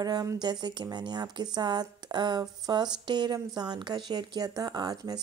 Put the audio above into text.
जैसे कि मैंने आपके साथ फर्स्ट डे रमज़ान का शेयर किया था, आज मैं।